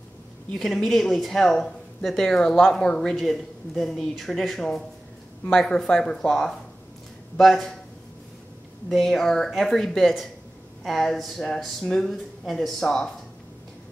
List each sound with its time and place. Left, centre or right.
0.6 s speech: centre
7.3 s speech: centre
8.8 s speech: centre